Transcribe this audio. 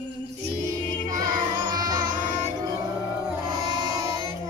Petit Papa Noël.